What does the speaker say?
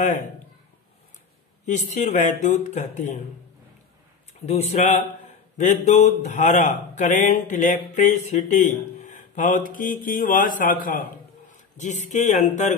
है, स्थिर वैद्युत कहते हैं। दूसरा, विद्युत धारा, करंट इलेक्ट्रिसिटी, भौतिकी की वह शाखा जिसके अंतर्गत।